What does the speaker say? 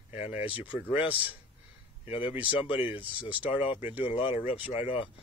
And as you progress, you know, there'll be somebody that's start off, been doing a lot of reps right off.